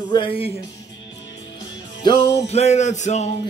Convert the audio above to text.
Ray. Don't play that song.